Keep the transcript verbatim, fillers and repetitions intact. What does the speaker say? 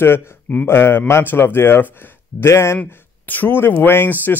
the uh, mantle of the earth. Then through the vein system,